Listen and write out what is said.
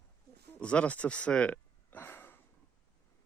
Зараз це все.